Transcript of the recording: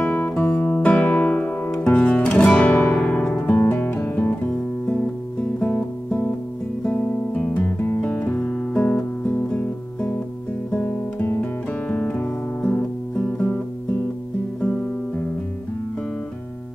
(no speech)